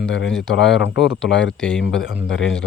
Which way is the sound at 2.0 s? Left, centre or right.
Left.